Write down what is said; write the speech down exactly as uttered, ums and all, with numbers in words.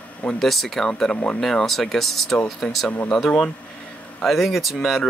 on this account that I'm on now, so I guess it still thinks I'm on the other one. I think it's a matter